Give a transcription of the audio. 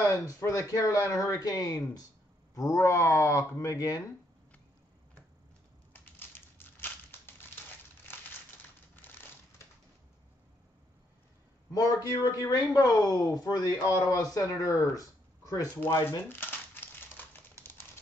For the Carolina Hurricanes, Brock McGinn. Marquee Rookie Rainbow for the Ottawa Senators, Chris Wideman.